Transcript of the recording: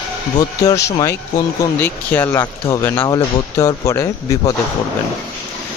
ভর্তি হওয়ার সময় কোন কোন দিক খেয়াল রাখতে হবে, না হলে ভর্তি হওয়ার পরে বিপদে পড়বেন।